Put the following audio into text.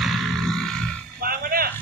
วางไว้เนี่ย